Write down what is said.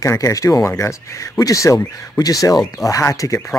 Kind of cash do online, guys. We just sell a high ticket product.